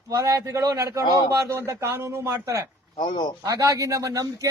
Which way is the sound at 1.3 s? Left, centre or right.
Right.